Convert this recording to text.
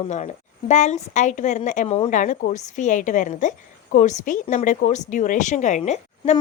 Balance ആയിട്ട് വരുന്ന amount ആണ് കോഴ്സ് ഫീ ആയിട്ട് വരുന്നത്. കോഴ്സ് ഫീ നമ്മുടെ കോഴ്സ് ഡ്യൂറേഷൻ കഴിഞ്ഞ്.